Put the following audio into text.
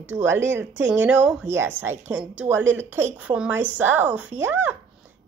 Do a little thing, you know. Yes, I can do a little cake for myself. Yeah.